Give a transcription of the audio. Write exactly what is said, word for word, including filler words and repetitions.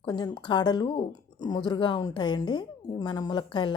కొంచెం కాడలు ముదురుగా ఉంటాయండి మన ములక్కాయల.